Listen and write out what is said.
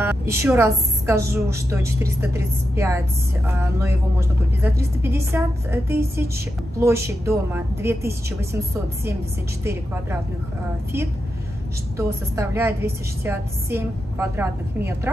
Еще раз скажу, что 435, но его можно купить за 350 тысяч. Площадь дома 2874 квадратных feet, что составляет 267 квадратных метров.